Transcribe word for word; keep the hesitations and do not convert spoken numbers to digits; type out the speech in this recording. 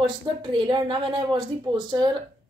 Watched the trailer now, when I watched the poster,